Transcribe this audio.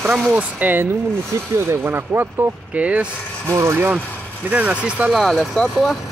Estamos en un municipio de Guanajuato que es Moroleón. Miren, así está la estatua.